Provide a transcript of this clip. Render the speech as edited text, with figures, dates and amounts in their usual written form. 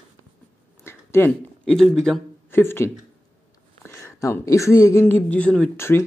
Then it will become 15. Now if we again give this one with 3,